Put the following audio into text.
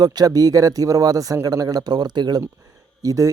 പക്ഷ ഭീകര തീവ്രവാദ സംഘടനകളുടെ പ്രവർത്തികളും ഇത്.